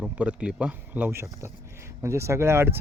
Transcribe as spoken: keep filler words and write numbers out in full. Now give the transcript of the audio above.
परत क्लिपा लावू शकतात. म्हणजे सगळ्या अडचणी.